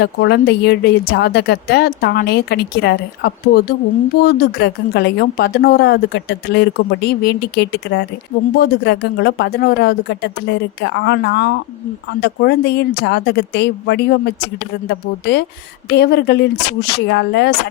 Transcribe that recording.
குழந்தையுடைய ஜாதகத்தை தானே கணிக்கிறாரு. அப்போது 9 கிரகங்களையும் 11வது கட்டத்தில் இருக்கும்படி வேண்டி கேட்டுக்கிறாரு. 9 கிரகங்களும் 11வது கட்டத்தில் இருக்கு. ஆனால் அந்த குழந்தையின் ஜாதகத்தை வடிவமைச்சுக்கிட்டு இருந்தபோது தேவர்களின் சூழ்ச்சியால்.